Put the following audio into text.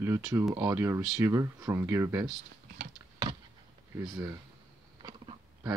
Bluetooth audio receiver from GearBest. Here's the